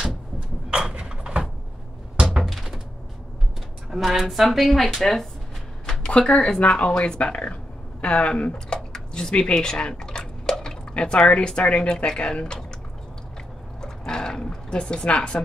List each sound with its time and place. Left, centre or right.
0.7 s a sound: right
4.1 s a woman's voice: centre
6.0 s speech: left
8.6 s a sound: centre
9.3 s speech: left
13.7 s dog: centre
15.0 s speech: left